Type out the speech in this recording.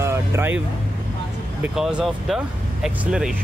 drive because of the acceleration.